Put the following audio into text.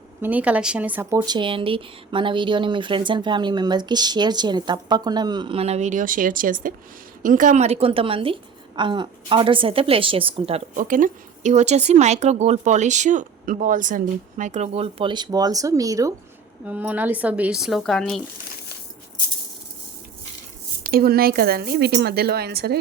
Mini కలెక్షన్ని support చేయండి. మన వీడియోని మీ friends and family మెంబర్స్కి షేర్ చేయండి. తప్పకుండా మన వీడియో షేర్ చేస్తే ఇంకా మరికొంతమంది ఆర్డర్స్ అయితే ప్లేస్ చేసుకుంటారు. ఓకేనా? ఇవి వచ్చేసి micro gold polish balls అండి. Micro gold polish balls మీరు మోనాలిసా బీడ్స్లో కానీ ఇవి ఉన్నాయి కదండి, వీటి మధ్యలో అయినా సరే.